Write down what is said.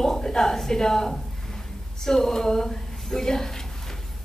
Ke tak sedar. So tu je.